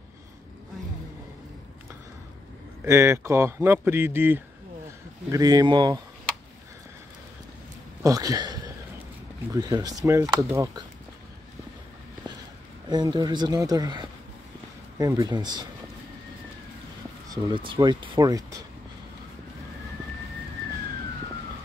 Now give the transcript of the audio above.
Eko, no pridi, gremo. Okay, we have smelled the dog. And there is another ambulance. So let's wait for it.